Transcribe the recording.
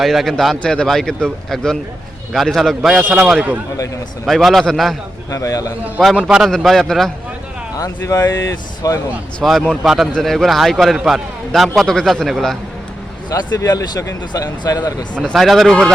ভাইরা কিন্তু আনছে, ভাই কিন্তু একজন গাড়ি চালক। ভাই আসসালামু আলাইকুম। ওয়ালাইকুম আসসালাম। ভাই ভালো আছেন না? হ্যাঁ ভাই আলহামদুলিল্লাহ। কয় মন পাট আনছেন ভাই আপনারা? আনছি ভাই 6 মন। 6 মন পাট আনছেন। এগুলো হাই কোয়ালিটির পাট। দাম কত করে যাচ্ছেন এগুলা? চাচ্ছি 4200, কিন্তু 4000 করছে। মানে 4000 উপর।